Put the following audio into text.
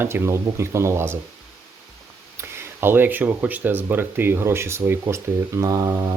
В ноутбук ніхто не лазив. Але якщо ви хочете зберегти гроші, свої кошти на